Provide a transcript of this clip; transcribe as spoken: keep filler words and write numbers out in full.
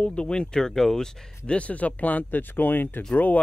The winter goes, this is a plant that's going to grow.